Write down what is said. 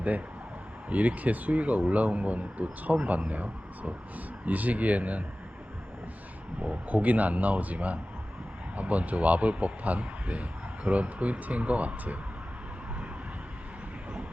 이렇게 수위가 올라온 거는 또 처음 봤네요. 그래서 이 시기에는 뭐 고기는 안 나오지만 한번 좀 와볼 법한, 네, 그런 포인트인 것 같아요.